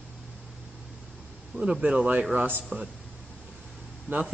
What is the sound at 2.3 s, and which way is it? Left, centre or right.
Speech, right.